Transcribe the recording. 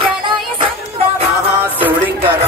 ఆహా సూడింక.